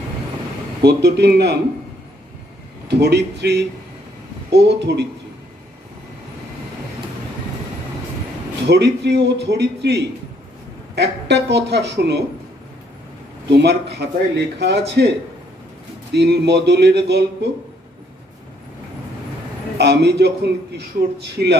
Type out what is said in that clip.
পদ্যটির নাম ধরিত্রী ও ধরিত্রী। ধরিত্রী ও ধরিত্রী, একটা কথা শোনো, তোমার খাতায় লেখা আছে দিন বদলের গল্প। আমি যখন কিশোর ছিলাম।